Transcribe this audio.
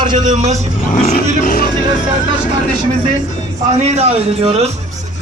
Harcadığımız üçüncülük kupasıyla Sertaç kardeşimizi sahneye davet ediyoruz.